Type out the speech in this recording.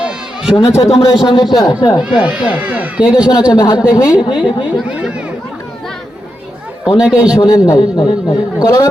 শুনেছো তোমরা এই সঙ্গীতটা? কে কে শুনেছো? আমি হাত দেখি। অনেকেই শোনেন নাই। কলরব।